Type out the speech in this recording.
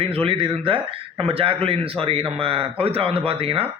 சொல்லிட்டு இருந்த நம்ம ஜாக்லின், சாரி நம்ம பவித்ரா வந்து பார்த்தீங்கன்னா.